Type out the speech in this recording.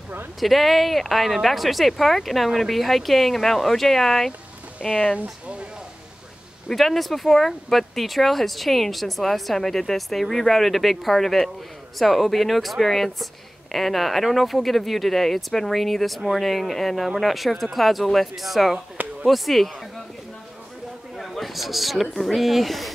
Today I'm in Baxter State Park and I'm going to be hiking Mount OJI, and we've done this before, but the trail has changed since the last time I did this. They rerouted a big part of it, so it will be a new experience. And I don't know if we'll get a view today. It's been rainy this morning and we're not sure if the clouds will lift, so we'll see. This is slippery.